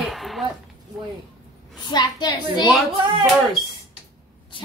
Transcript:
What? Wait. Chapter 6. What verse?